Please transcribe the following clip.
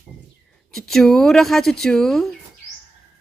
จูๆนะคะจูๆ